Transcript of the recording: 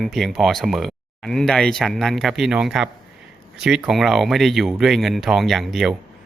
เพียงพอเสมอฉันใดฉันนั้นครับพี่น้องครับ ชีวิตของเราไม่ได้อยู่ด้วยเงินทองอย่างเดียว